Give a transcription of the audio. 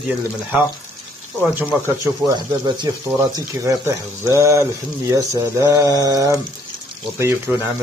ديال الملحة. وأنتم كتشوفوا احباباتي فطوراتي كي غيطيح غزال فن، يا سلام. وطيبت له نعم.